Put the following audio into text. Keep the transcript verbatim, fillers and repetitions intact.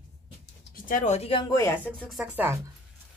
빗자루 어디 간 거야? 쓱쓱싹싹.